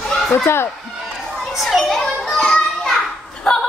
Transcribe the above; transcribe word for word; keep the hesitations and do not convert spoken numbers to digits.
What's up?